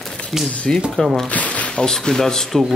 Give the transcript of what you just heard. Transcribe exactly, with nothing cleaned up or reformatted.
Que zica, mano. Olha os cuidados do.